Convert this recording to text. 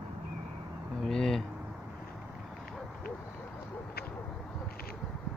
Oh yeah.